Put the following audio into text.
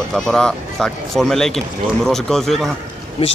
Það fór með leikinn, við vorum rosa góðir fyrir utan það.